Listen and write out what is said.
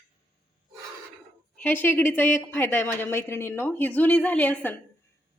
ह्या शेगडीचा एक फायदा आहे माझ्या मैत्रिणींनो, ही जुनी झाली असन.